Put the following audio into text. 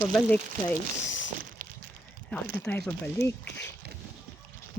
Pabalik, guys. Lakad na tayo pabalik.